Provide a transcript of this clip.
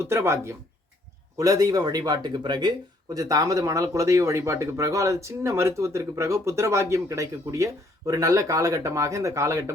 புத்திரபாக்கியம் குலதெய்வ வழிபாட்டுக்கு பிறகு, கொஞ்சம் தாமதமானால் குலதெய்வ வழிபாட்டுக்கு பிறகோ அல்லது சின்ன மருத்துவத்திற்கு பிறகோ புத்திரபாக்கியம் கிடைக்கக்கூடிய ஒரு நல்ல காலகட்டமாக இந்த காலகட்டம்.